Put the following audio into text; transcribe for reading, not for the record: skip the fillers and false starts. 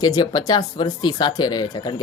કે જે 50 વર્ષથી સાથે રહે છે, કારણ કે.